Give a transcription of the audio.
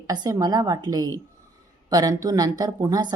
असे मला वाटले. परंतु नंतर पुन्हा.